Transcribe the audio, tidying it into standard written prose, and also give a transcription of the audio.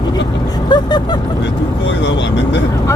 왜 뚱뚱하게 나오면 안 된대?